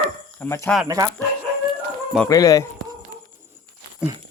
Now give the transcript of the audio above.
ธรรมชาตินะครับ บอกได้เลย